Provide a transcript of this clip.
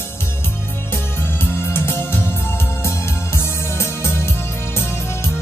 (no speech)